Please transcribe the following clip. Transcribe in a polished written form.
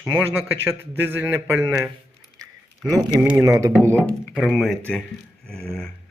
Можна качати дизельне пальне. Ну і мені треба було промити.